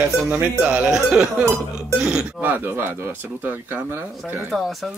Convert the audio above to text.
È fondamentale. Vado, saluta la camera. Saluta, saluta.